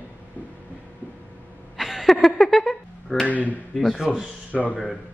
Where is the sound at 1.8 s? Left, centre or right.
Centre.